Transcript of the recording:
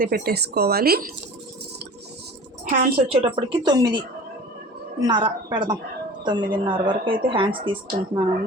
పెట్టేసుకోవాలి. హ్యాండ్స్ వచ్చేటప్పటికి 9.5 పెడదాం. 9.5 వరకు అయితే హ్యాండ్స్ తీసుకుంటున్నానండి.